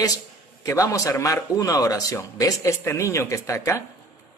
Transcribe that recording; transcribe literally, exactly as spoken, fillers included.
Es que vamos a armar una oración. ¿Ves este niño que está acá?